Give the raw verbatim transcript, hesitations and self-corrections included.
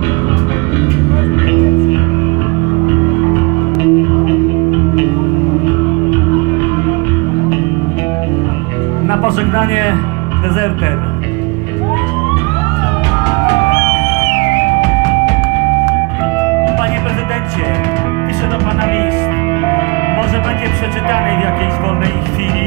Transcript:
Na pożegnanie dezerter. Panie prezydencie, piszę do pana list. Może będzie przeczytany w jakiejś wolnej chwili.